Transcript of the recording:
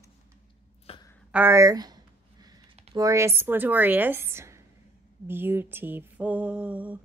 Our glorious Splatoris. Beautiful.